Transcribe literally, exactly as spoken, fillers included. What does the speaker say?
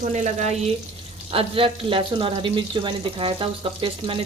होने लगा। ये अदरक, लहसुन और हरी मिर्च जो मैंने दिखाया था उसका पेस्ट मैंने।